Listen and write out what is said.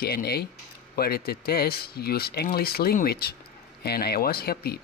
CCNA, where the test used English language, and I was happy.